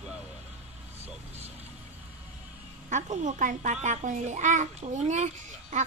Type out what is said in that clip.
Aku bukan pakai akun aku ini.